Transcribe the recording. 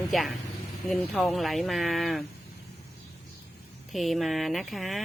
จ้ะเงินทองไหลมา เทมานะคะ